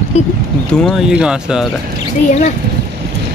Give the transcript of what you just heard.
धुआं ये कहाँ से आ रहा है? सही है ना।